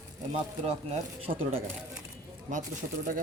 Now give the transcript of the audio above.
মাত্র আপনার 17 টাকা, মাত্র 17 টাকা।